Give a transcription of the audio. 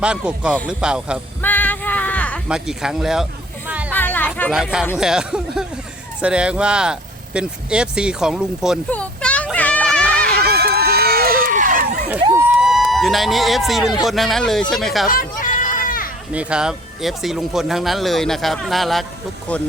บ้านกกอกหรือเปล่าครับ มาค่ะ มากี่ครั้งแล้ว มาหลายครั้ง หลายครั้งแล้ว แสดงว่าเป็น FC ของลุงพล ถูกต้องค่ะ อยู่ในนี้ FC ลุงพลทั้งนั้นเลยใช่ไหมครับ นี่ครับ FC ลุงพลทั้งนั้นเลยนะครับ น่ารักทุกคน